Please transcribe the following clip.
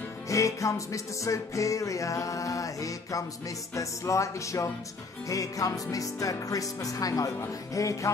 Here comes Mr. Superior, here comes Mr. Slightly Shocked, here comes Mr. Christmas Hangover, here comes.